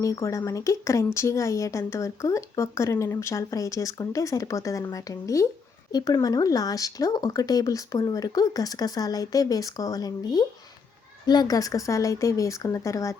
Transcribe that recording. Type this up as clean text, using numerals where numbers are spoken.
కూడా మనకి క్రంచీగా అయ్యేటంత వరకు ఒక్క 2 నిమిషాలు ఫ్రై చేసుకుంటే సరిపోతుంది అనమాట అండి. ఇప్పుడు మనం లాస్ట్లో 1 టేబుల్ స్పూన్ వరకు గసగసాలు అయితే వేసుకోవాలండి. ఇలా గసగసాలు అయితే వేసుకున్న తర్వాత.